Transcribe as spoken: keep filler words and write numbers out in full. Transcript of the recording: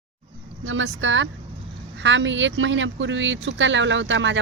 नमस्कार, हा मी एक महिन्यापूर्वी चुका लावला होता माझ्या.